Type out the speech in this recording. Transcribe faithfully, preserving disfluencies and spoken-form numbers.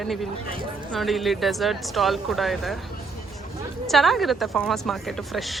ನೀವು ಇಲ್ಲಿ ನೋಡಿ, ಇಲ್ಲಿ ಡೆಸರ್ಟ್ ಸ್ಟಾಲ್ ಕೂಡ ಇದೆ. ಚೆನ್ನಾಗಿರುತ್ತೆ farmers market, fresh.